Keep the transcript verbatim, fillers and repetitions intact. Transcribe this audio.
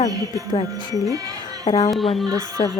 ಆಗಿಬಿಟ್ಟಿತ್ತು actually. Around ಒಂದು seven.